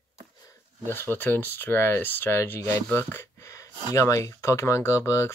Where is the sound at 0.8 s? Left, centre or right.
Left.